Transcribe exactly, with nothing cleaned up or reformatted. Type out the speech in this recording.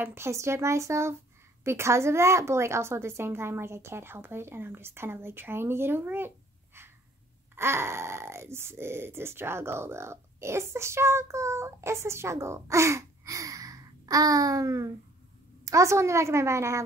I'm pissed at myself because of that, but like also at the same time, like I can't help it, and I'm just kind of like trying to get over it. Uh, it's, it's a struggle though. It's a struggle. It's a struggle. um, also in the back of my mind, I have